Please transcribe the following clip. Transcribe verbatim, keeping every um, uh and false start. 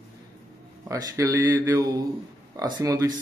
Acho que ele deu acima dos